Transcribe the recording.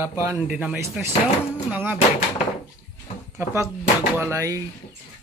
Hindi na ma-stress yung mga biik kapag nagwalay.